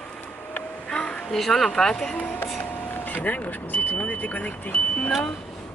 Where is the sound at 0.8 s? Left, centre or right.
Left.